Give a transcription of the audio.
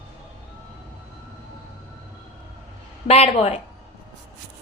Bad boy.